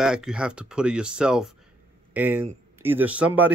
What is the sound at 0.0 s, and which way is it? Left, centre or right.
Speech, centre.